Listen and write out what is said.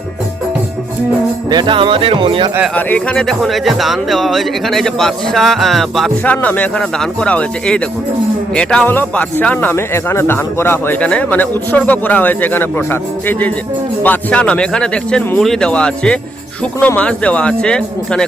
এটা আমাদের মনিয়া। আর এখানে দেখুন এই যে দান দেওয়া হয়েছে, এখানে এই যে বাদশার নামে এখানে দান করা হয়েছে। এই দেখুন, এটা হলো বাদশার নামে এখানে দান করা হয়, এখানে মানে উৎসর্গ করা হয়েছে এখানে প্রসাদ। এই যে বাদশার নামে এখানে দেখছেন মুড়ি দেওয়া আছে, শুকনো মাছ দেওয়া আছে, এখানে।